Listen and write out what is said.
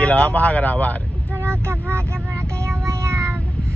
Y la vamos a grabar. Pero que yo vaya.